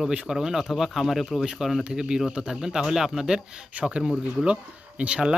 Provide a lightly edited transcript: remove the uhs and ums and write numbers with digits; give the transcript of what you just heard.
প্রবেশ করাবেন অথবা খামারে প্রবেশ করানো থেকে বিরত থাকবেন। তাহলে আপনাদের শখের মুরগিগুলো ইনশাল্লাহ।